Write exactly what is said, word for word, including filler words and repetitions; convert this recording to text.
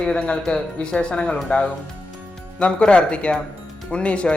ജീവിതങ്ങൾക്ക് വിശേഷണങ്ങളുണ്ടാകും. നമുക്ക് പ്രാർത്ഥിക്കാം. ഉണ്ണീശോ.